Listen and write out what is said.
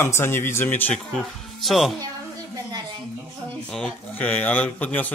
Samca nie widzę mieczyków. Co? Ja mam rybę na ręku, bo mi spadła. Okej, ale podniosłeś.